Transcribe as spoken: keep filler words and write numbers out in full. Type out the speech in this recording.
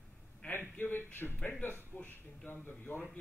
and give a tremendous push in terms of European.